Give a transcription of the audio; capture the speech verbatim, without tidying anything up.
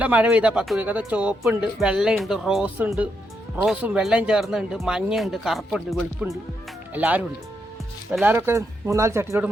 മഴ പെയ്താൽ പത്ത് മണിക്ക് അത് ചുവപ്പുണ്ട്, വെള്ളയുണ്ട്, റോസുണ്ട്, റോസും വെള്ളയും ചേർന്നുണ്ട്, മഞ്ഞയുണ്ട്, കറുപ്പുണ്ട്, വെളുപ്പുണ്ട്, എല്ലാവരും ഉണ്ട്. എല്ലാവരൊക്കെ മൂന്നാല് ചട്ടിയിലോട്ട്.